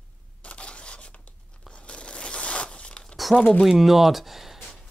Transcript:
Probably not.